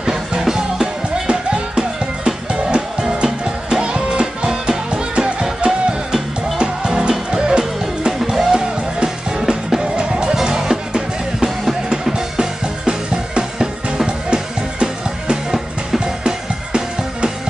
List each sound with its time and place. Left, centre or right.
0.0 s music: centre
8.2 s music: centre
8.5 s music: centre
11.3 s music: centre
11.9 s music: centre
15.5 s music: centre